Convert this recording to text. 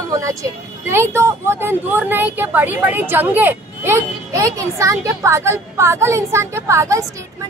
होना चाहिए, नहीं तो वो दिन दूर नहीं कि बड़ी बड़ी जंगे एक एक इंसान के पागल पागल इंसान के पागल स्टेटमेंट।